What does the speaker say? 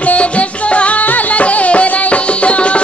विश्वा लगे रहियो।